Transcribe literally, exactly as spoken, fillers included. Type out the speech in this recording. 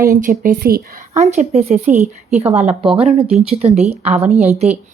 అని చెప్పేసి అని చెప్పేసేసి ఇక వాళ్ళ పొగరును దించుతుంది అవని అయితే.